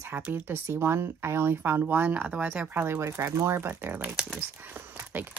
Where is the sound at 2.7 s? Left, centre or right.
Right.